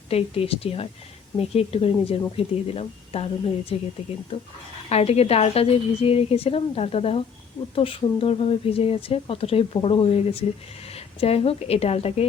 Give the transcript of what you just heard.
অনেকটাই টেস্টি হয়। মেখে একটুখানি নিজের মুখে দিয়ে দিলাম, দারুণ হয়েছে খেতে কিন্তু। আর এটাকে ডালটা যে ভিজিয়ে রেখেছিলাম, ডালটা দেখো কত সুন্দরভাবে ভিজে গেছে, কতটাই বড় হয়ে গেছে। যাই হোক, এই ডালটাকে।